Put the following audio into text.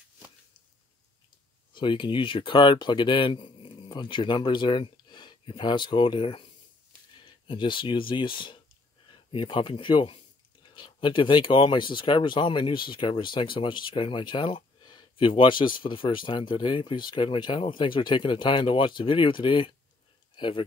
So you can use your card, plug it in, punch your numbers there, your passcode there, and just use these when you're pumping fuel. I'd like to thank all my subscribers, all my new subscribers. Thanks so much for subscribing to my channel. If you've watched this for the first time today, please subscribe to my channel. Thanks for taking the time to watch the video today. Have a